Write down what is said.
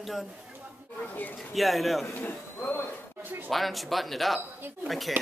Done. Yeah, I know. Why don't you button it up? I can't.